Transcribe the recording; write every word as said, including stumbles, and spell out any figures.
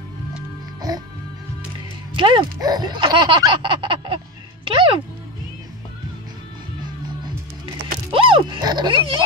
Slalom. Slalom. Uh!